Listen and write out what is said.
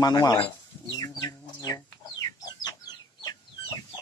Manual.